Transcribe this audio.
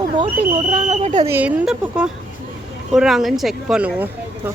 Boating விட்றாங்க, but அது எந்த பக்கம் விட்றாங்கன்னு செக் பண்ணுவோம்.